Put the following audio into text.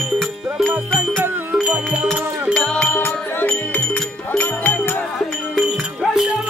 பிரம்ம சங்கல்பம்.